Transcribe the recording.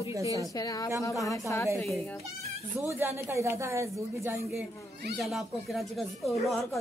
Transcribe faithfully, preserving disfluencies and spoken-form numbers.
आप हम कहाँ कहाँ गए थे। जू जाने का इरादा है, जू भी जाएंगे इंशाल्लाह। आपको कराची का, लाहौर का।